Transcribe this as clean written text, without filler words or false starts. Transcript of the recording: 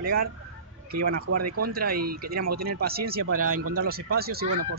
Plegar, que iban a jugar de contra y que teníamos que tener paciencia para encontrar los espacios y bueno, por